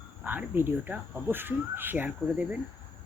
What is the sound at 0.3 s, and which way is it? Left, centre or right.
Speech, right.